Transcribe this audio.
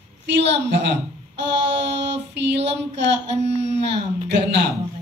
Film. Film ke-6. Ke-6.